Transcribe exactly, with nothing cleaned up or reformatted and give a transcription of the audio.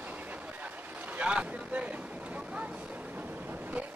Ja.